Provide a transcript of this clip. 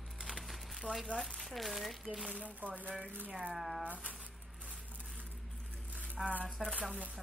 So, I got shirt. Ganyan yung color niya. Sarap lang niya sa